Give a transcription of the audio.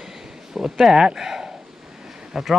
But with that, after